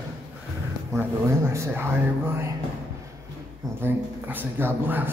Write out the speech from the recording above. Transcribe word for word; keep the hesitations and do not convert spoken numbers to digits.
When I go in, I say hi to everybody. I think I say God bless.